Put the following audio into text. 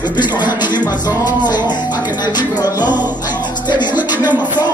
The bitch gon' have me in my zone. I cannot leave her alone. Steady looking at my phone.